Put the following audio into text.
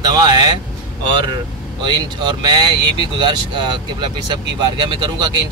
दवा है। और मैं ये भी गुजारिश किबला पीर साहब की बारगाह में करूँगा कि।